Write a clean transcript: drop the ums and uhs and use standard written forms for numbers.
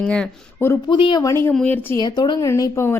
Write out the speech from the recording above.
ஒரு புதிய வணிக முயற்சியை தொடங்க நினைப்பவர்.